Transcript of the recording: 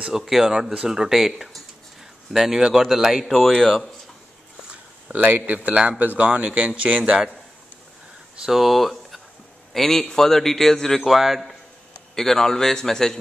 Okay or not, this will rotate. Then you have got the light over here. Light, if the lamp is gone, you can change that. So any further details you required, you can always message.